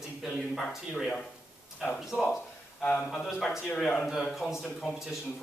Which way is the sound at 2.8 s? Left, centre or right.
Centre.